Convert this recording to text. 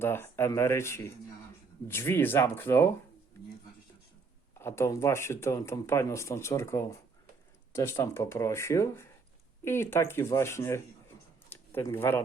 Emeryci drzwi zamknął, a tą właśnie tą panią z tą córką też tam poprosił i taki właśnie ten.